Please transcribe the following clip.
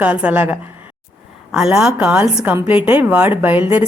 Calls అలాగా. అలా calls complete అయ్యి వాడు బయలుదేరే.